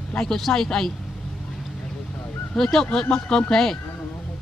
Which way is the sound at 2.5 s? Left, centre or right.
Centre.